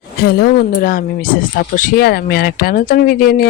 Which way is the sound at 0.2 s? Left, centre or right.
Left.